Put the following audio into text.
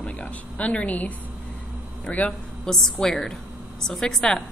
Oh my gosh, underneath, there we go, was squared. So fix that.